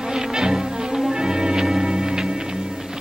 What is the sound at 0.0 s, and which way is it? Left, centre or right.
Music, centre.